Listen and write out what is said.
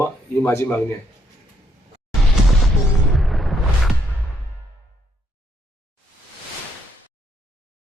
ही माझी मागणी आहे.